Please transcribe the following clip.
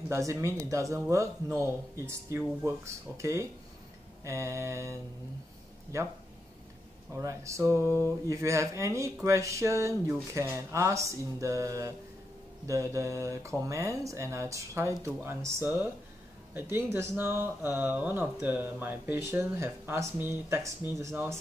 Does it mean it doesn't work? No, it still works. Okay, and yep. Alright, so if you have any question, you can ask in the comments and I try to answer. I think just now one of my patient have asked me, text me just now.